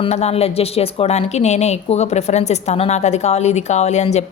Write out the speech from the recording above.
ఉన్న దానిలో అడ్జస్ట్ చేసుకోవడానికి నేనే ఎక్కువగా ప్రిఫరెన్స్ ఇస్తాను. నాకు అది కావాలి ఇది కావాలి అని చెప్పి.